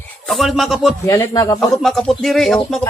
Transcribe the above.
Ako anit makapot. Hiya anit makapot. Ako it makapot diri, ako it makapot.